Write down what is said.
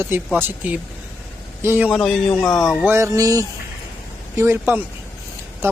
Positive, positive. Yun yung ano, yun yung wire ni fuel pump.